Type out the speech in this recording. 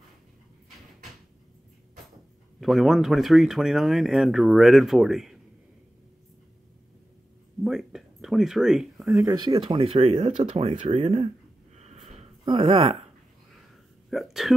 21, 23, 29, and dreaded 40. Wait, 23. I think I see a 23. That's a 23, isn't it? Look at that. Got two.